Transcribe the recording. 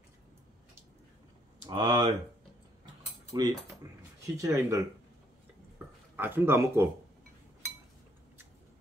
아, 우리 시청자님들 아침도 안 먹고.